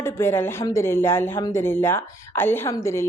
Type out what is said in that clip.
പേര് അൽഹംദുലില്ലാ, അൽഹംദുലില്ലാ, അൽഹംദുലില്ലാ.